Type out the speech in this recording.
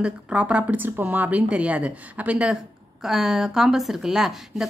ப்ராப்பராக பிடிச்சிருப்போமா அப்படின்னு தெரியாது. அப்போ இந்த காம்பஸ் இருக்குல்ல, இந்த